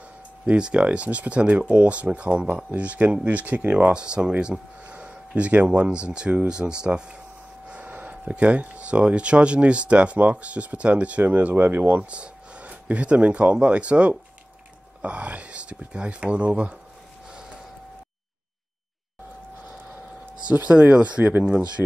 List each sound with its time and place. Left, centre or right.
0.5 s speech: right
7.7 s speech: right
12.1 s speech: right
20.5 s speech: right
21.2 s speech: right
21.8 s speech: centre